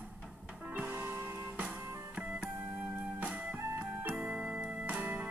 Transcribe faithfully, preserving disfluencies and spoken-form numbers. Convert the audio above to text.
(no speech)